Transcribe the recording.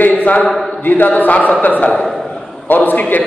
इंसान जीता तो 60-70 साल है और उसकी।